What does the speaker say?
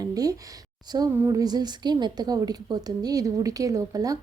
So 3 విజిల్స్కి మెత్తగా ఉడికిపోతుంది. ఇది ఉడికే లోపల.